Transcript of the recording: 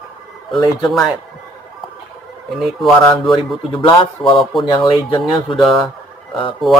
Legend Knight. Ini keluaran 2017, walaupun yang Legendnya sudah keluar.